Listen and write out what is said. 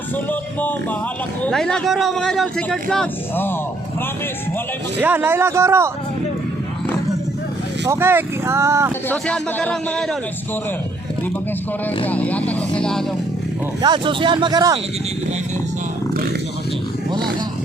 Sulod mo, bahala ko. Laila Goro mga idol, second flag. Oh. Promise, walay Yan, Laila Goro. Okay, Susian Magarang mga idol. Scorer. Di ba kay scorer ka? Yata ko sila ano. Yan, Susian Magarang. Lagi ni rider sa Valencia Martin. Wala na.